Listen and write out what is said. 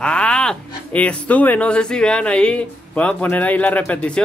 Ah, estuve, no sé si vean ahí, puedan poner ahí la repetición.